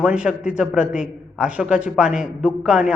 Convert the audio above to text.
जीवनशक्तीचं प्रतीक, अशोकाची पाने दुःख आणि.